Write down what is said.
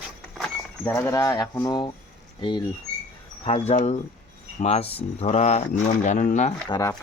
যারা যারা এখনও এই ফাঁস জাল মাছ ধরা নিয়ম জানেন না, তারা।